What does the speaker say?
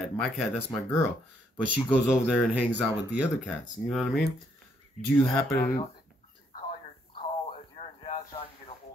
My cat, that's my girl. But she goes over there and hangs out with the other cats. You know what I mean? Do you happen to You call if you're in Johnstown, you get a hold.